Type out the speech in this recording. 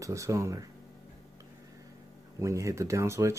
To the cylinder. When you hit the down switch,